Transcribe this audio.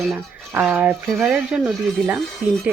না। আর ফ্লেভারের জন্য দিয়ে দিলাম 3টে।